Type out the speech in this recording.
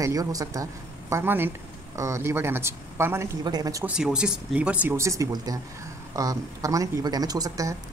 Failure हो सकता है। Permanent liver damage, permanent liver damage को cirrhosis, liver cirrhosis भी बोलते हैं। Permanent liver damage हो सकता है।